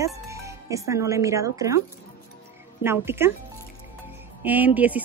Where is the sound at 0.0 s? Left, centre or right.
Centre.